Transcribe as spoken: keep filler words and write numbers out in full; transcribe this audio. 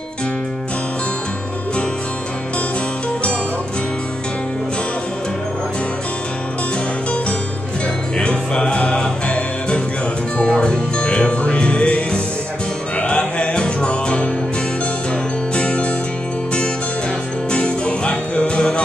If I had a gun for every ace I have drawn, well, I could.